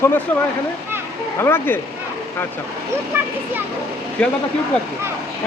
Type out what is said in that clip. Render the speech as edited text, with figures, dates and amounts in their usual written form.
প্রথম এসছো ভাই এখানে? ভালো লাগছে? আচ্ছা, শিয়ালদাটা কিউট লাগছে।